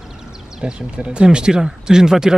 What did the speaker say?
Deixa-me tirar. Temos de tirar. A gente vai tirar.